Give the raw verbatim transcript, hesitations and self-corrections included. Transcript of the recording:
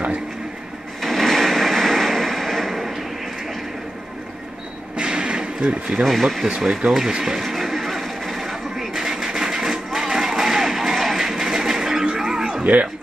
Dude, if you're gonna look this way, go this way. Yeah.